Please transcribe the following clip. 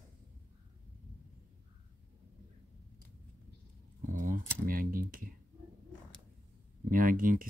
О, мягенький. Мягенький.